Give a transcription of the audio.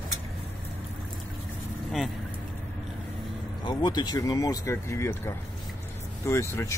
А вот и черноморская креветка, то есть рачок.